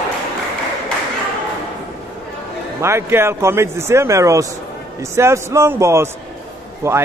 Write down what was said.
Michael commits the same errors. He serves long balls for.